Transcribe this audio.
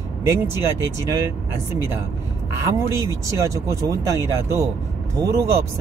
맹지가 되지를 않습니다. 아무리 위치가 좋고 좋은 땅이라도 도로가 없으면